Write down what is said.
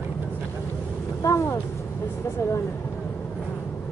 Vamos, necesito Cerona.